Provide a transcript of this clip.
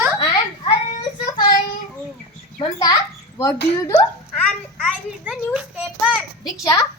I am also fine. Mamta, what do you do? I read the newspaper. Diksha,